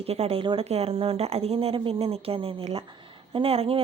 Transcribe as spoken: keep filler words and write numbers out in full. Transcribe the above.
കടയിലൂടെ കയറുന്നതുകൊണ്ട് അധികം നേരം പിന്നെ നിൽക്കാൻ നിന്നില്ല. അങ്ങനെ ഇറങ്ങി.